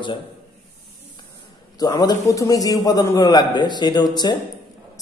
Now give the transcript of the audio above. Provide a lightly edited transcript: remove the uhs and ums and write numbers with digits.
যায়। তো আমাদের প্রথমে যে উপাদানগুলো লাগবে সেটা হচ্ছে